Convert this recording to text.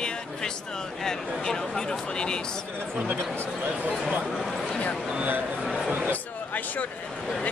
Crystal and beautiful it is. Yeah. So I showed.